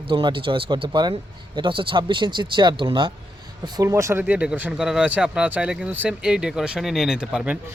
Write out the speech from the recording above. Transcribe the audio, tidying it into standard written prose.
দোলনাটি choice করতে পারেন। এটা হচ্ছে 26 ইঞ্চি চেয়ার দোলনা, ফুল মশারি দিয়ে ডেকোরেশন করা রয়েছে। আপনারা চাইলে কিন্তু সেম এই ডেকোরেশনই নিয়ে নিতে পারবেন।